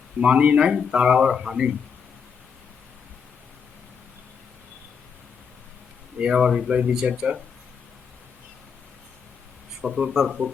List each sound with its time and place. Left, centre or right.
0.2 s a man's voice: right
6.1 s a man's voice: centre
9.8 s a man's voice: centre